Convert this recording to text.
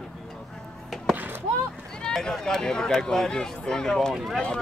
They have a guy going just throwing the ball and.